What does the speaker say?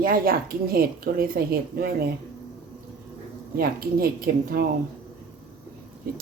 ย่าอยากกินเห็ดก็เลยใส่เห็ดด้วยเลย อยากกินเห็ดเข็มทอง